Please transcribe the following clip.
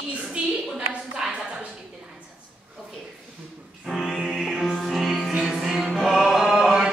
Ist die und dann ist unser Einsatz, aber ich gebe den Einsatz. Okay.